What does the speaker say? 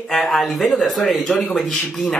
A livello della storia delle religioni come disciplina.